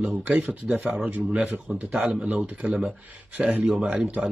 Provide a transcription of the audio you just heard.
له: كيف تدافع عن رجل منافق وأنت تعلم أنه تكلم في أهلي وما علمت عن.